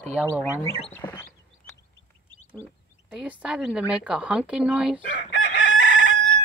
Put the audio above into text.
The yellow one. Are you starting to make a honking noise?